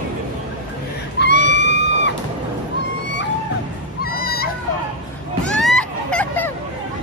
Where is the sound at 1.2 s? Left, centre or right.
Left.